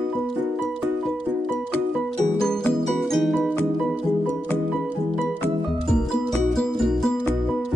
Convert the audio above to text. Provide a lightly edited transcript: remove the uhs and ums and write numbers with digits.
(no speech)